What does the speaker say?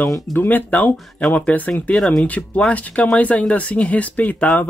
Do metal, é uma peça inteiramente plástica, mas ainda assim respeitava.